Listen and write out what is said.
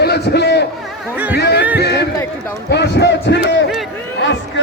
বলেছিল, বিএনপির পাশে ছিল। আজকে।